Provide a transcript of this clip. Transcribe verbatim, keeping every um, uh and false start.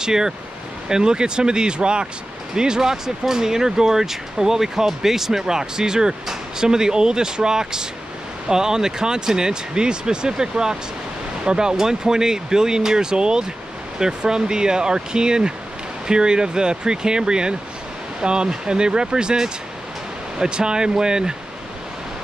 Here and look at some of these rocks. These rocks that form the inner gorge are what we call basement rocks. These are some of the oldest rocks uh, on the continent. These specific rocks are about one point eight billion years old. They're from the uh, Archean period of the Precambrian, um, and they represent a time when